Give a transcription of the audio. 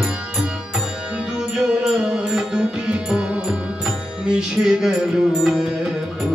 দুজনার দুটি পথ মিশে গেল।